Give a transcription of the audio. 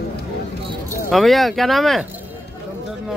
हाँ भैया, क्या नाम है?